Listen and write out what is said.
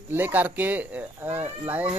ले करके लाए हैं।